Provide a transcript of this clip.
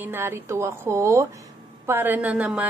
Narito ako para na naman.